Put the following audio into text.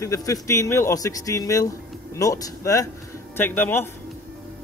Think the 15 mil or 16 mil nut there, take them off.